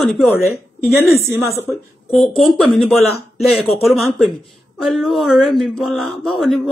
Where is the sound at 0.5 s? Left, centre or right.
Centre.